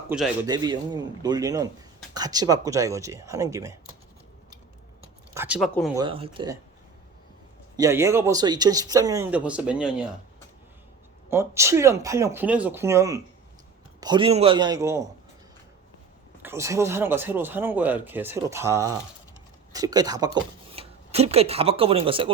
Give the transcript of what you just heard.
바꾸자 이거. 내비 형님 논리는 같이 바꾸자 이거지. 하는 김에 같이 바꾸는 거야 할 때. 야, 얘가 벌써 2013년인데 벌써 몇 년이야? 어? 7년, 8년, 9년에서 9년 버리는 거야 그냥 이거. 그리고 새로 사는 거야, 새로 사는 거야. 이렇게 새로 다 트립까지 다 바꿔버린 거야. 새.